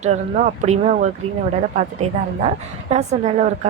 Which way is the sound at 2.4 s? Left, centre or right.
Right.